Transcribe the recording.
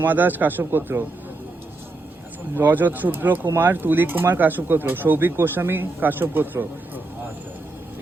উমা দাস কাশ্যপ গোত্র। রজত শূদ্র কুমার তুলি কুমার কাশ্যপ গোত্র। সৌভিক গোস্বামী কাশ্যপ গোত্র।